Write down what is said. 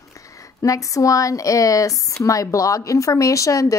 Next one is my blog information.